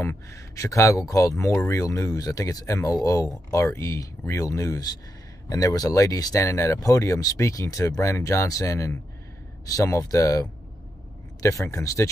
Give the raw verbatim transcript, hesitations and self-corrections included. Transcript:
Chicago called More Real News. I think it's M O O R E, Real News. And there was a lady standing at a podium speaking to Brandon Johnson and some of the different constituents.